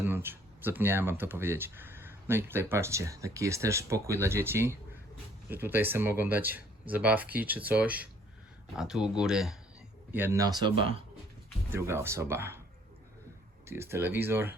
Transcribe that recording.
Zewnątrz. Zapomniałem wam to powiedzieć. No i tutaj patrzcie, taki jest też pokój dla dzieci, że tutaj sobie mogą dać zabawki czy coś, a tu u góry jedna osoba, druga osoba. Tu jest telewizor.